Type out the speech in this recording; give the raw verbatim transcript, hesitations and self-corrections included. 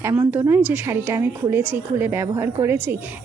এমন তো নয় যে শাড়িটা আমি খুলেছি, খুলে ব্যবহার করেছি।